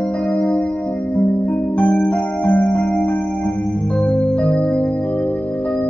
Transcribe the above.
(no speech)